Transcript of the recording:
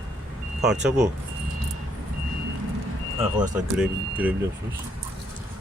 Parça bu. Arkadaşlar, görebiliyor musunuz?